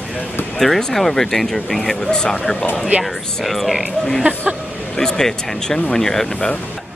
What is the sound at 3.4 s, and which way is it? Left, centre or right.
Speech, centre.